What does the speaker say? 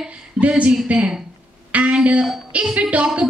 दिल जीतते हैं। And if we talk.